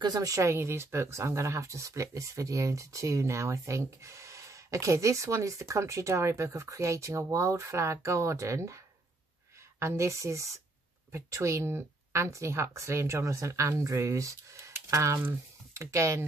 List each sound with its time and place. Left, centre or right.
0.0 s speech: right
9.8 s speech: right